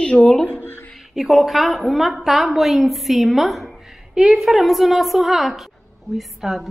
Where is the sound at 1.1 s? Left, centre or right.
Centre.